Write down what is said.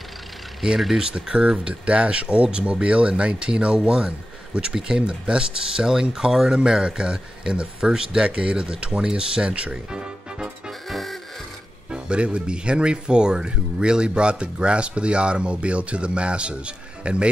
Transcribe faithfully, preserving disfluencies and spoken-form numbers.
He introduced the curved dash Oldsmobile in nineteen oh one, which became the best-selling car in America in the first decade of the twentieth century. But it would be Henry Ford who really brought the grasp of the automobile to the masses and made